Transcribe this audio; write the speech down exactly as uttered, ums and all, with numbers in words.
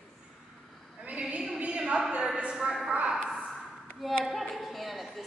I mean, if you can beat him up there, just front cross. Yeah, I probably can at this.